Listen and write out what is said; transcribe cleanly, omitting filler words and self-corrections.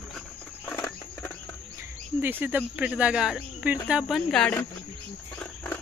This is the Vrindavan garden.